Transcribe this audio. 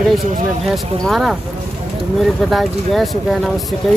गई, सो उसने भैंस को मारा। तो मेरे पिताजी गए, सो कहना उससे कही।